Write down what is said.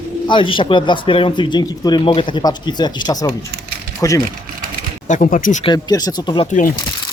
Ale dziś akurat dla wspierających, dzięki którym mogę takie paczki co jakiś czas robić. Wchodzimy. Taką paczuszkę, pierwsze co to wlatują.